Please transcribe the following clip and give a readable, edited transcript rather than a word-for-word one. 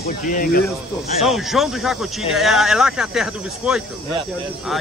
Jacutinga. São João do Jacutinga. É lá que é a terra do biscoito? É.